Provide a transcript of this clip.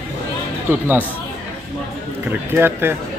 Тут у нас крикети.